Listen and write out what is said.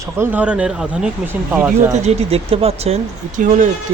সকল ধরনের আধুনিক মেশিন পাওয়া যায়। ভিডিওতে যেটি দেখতে পাচ্ছেন এটি হলো একটি।